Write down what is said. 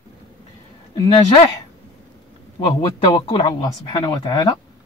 النجاح وهو التوكل على الله سبحانه وتعالى.